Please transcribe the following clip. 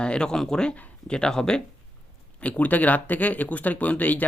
এরকম করে যেটা হবে এই 20 তারিখ রাত থেকে 21 তারিখ পর্যন্ত এই।